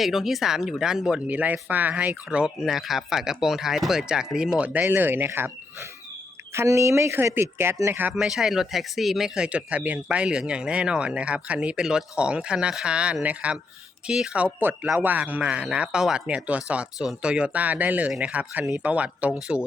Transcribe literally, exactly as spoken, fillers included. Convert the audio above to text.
รกดวงที่ สาม อยู่ด้านบนมีไล่ฝ้าให้ครบนะครับ ฝากระโปรงท้ายเปิดจากรีโมทได้เลยนะครับ คันนี้ไม่เคยติดแก๊สนะครับ ไม่ใช่รถแท็กซี่ ไม่เคยจดทะเบียนป้ายเหลืองอย่างแน่นอนนะครับ คันนี้เป็นรถของธนาคารนะครับ ที่เขาปลดระวางมานะ ประวัติเนี่ยตรวจสอบศูนย์โตโยต้าได้เลยนะครับ คันนี้ประวัติตรงศูนย์